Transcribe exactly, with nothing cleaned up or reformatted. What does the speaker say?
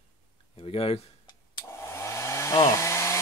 Here we go. Ah.